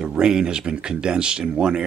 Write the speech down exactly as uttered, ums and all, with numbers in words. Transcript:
The rain has been condensed in one